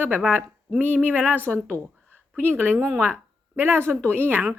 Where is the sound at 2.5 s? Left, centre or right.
Right.